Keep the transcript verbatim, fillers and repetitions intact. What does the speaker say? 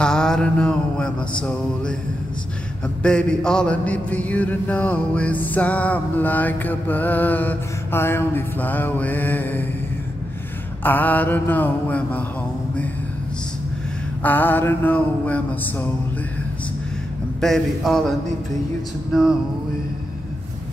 I don't know where my soul is. And baby, all I need for you to know is I'm like a bird, I only fly away. I don't know where my home is. I don't know where my soul is. And baby, all I need for you to know is.